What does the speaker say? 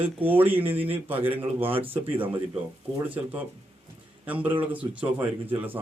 Call ചെയ്യുന്നതിന് പകരം നിങ്ങൾ വാട്സപ്പ് ചെയ്താൽ മതി കേട്ടോ. കോൾ ചിലപ്പോൾ നമ്പറുകളൊക്കെ സ്വിച്ച് ഓഫ് ആയിരിക്കും ചില.